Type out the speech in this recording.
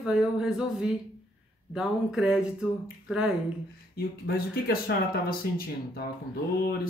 Eu resolvi dar um crédito para ele. Mas o que que a senhora estava sentindo? Estava com dores?